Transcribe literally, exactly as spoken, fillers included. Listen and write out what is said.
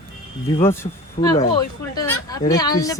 বিভৎস ফুল হয়। ওই ফুলটা আপনি আনলে।